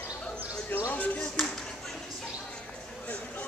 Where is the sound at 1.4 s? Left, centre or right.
Centre.